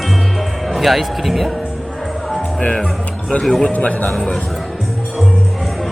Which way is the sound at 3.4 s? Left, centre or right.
Centre.